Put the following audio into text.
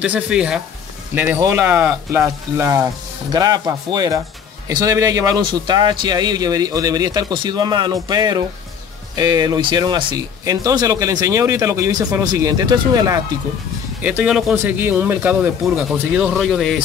Usted se fija, le dejó la grapa afuera. Eso debería llevar un sutache ahí o debería estar cosido a mano, pero lo hicieron así. Entonces lo que le enseñé ahorita, lo que yo hice fue lo siguiente. Esto es un elástico. Esto yo lo conseguí en un mercado de pulgas. Conseguí dos rollos de eso.